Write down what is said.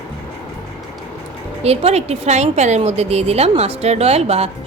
এরপর একটি ফ্রাইং প্যানের মধ্যে দিয়ে দিলাম মাস্টার্ড অয়েল বা